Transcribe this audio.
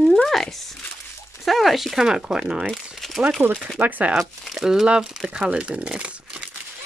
Nice. So that'll actually come out quite nice. I like all the, like I say, I love the colours in this.